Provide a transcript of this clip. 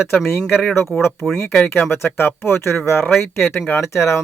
വെച്ച മീൻകറിയുടെ കൂടെ പുഴുങ്ങി കഴിക്കാൻ വെച്ച കപ്പ വെച്ചൊരു വെറൈറ്റി ഐറ്റം കാണിച്ചു തരാമെന്ന്.